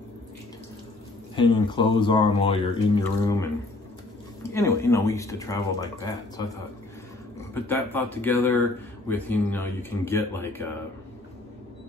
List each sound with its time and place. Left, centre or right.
1.3 s speech: centre
7.5 s speech: centre